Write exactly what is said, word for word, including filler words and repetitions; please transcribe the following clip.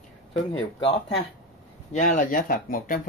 Thương hiệu Cốt ha. Da là da thật một trăm.